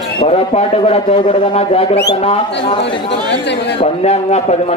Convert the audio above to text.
పొరపాటు కూడా చేయకూడదన్నా, జాగ్రత్త అన్నా. పందెంగా 10 మంది.